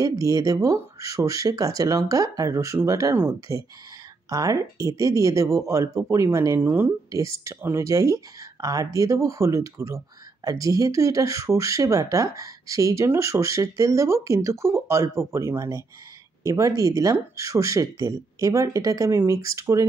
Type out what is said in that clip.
দিয়ে দেব সর্ষে, কাঁচা লঙ্কা আর রসুন বাটার মধ্যে। আর এতে দিয়ে দেব অল্প পরিমাণে নুন টেস্ট অনুযায়ী, আর দিয়ে দেবো হলুদ গুঁড়ো। আর যেহেতু এটা সর্ষে বাটা সেই জন্য সর্ষের তেল দেবো, কিন্তু খুব অল্প পরিমাণে। এবার দিয়ে দিলাম সর্ষের তেল। এবার এটাকে আমি মিক্সড করে।